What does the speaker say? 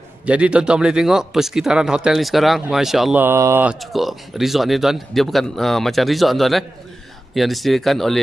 Jadi tuan-tuan boleh tengok persekitaran hotel ni sekarang. Masya Allah, cukup resort ni tuan. Dia bukan macam resort tuan yang disediakan oleh.